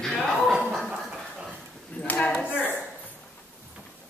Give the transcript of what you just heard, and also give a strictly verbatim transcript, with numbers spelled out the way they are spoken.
No? Who got dessert?